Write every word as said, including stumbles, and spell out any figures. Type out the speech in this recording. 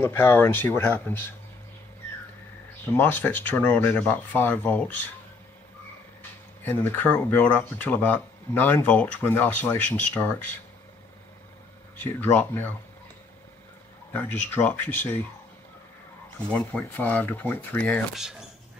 The power and see what happens. The MOSFETs turn on at about five volts, and then the current will build up until about nine volts when the oscillation starts. See it drop now. Now it just drops, you see, from one point five to point three amps.